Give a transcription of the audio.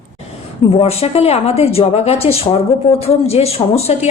বর্ষাকালে আমাদের জবা গাছে সর্বপ্রথম যে সমস্যাটি